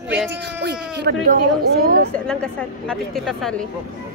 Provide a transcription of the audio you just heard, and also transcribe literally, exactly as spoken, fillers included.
Yes. Uy, Pretty oh, selos lang kasal. Ate Tita Sally.